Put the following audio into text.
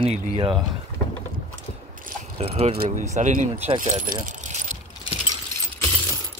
Need the hood release. I didn't even check that there.